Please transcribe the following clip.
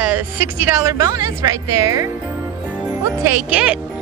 A $60 bonus right there. We'll take it.